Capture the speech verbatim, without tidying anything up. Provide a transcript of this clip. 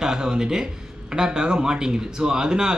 ஆக வந்துட்டு அடாப்ட் ஆக மாட்டேங்குது. ஸோ அதனால.